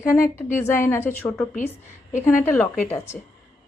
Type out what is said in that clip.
এখানে একটা ডিজাইন আছে ছোট পিস, এখানে একটা লকেট আছে।